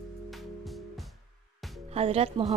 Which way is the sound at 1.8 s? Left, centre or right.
Centre.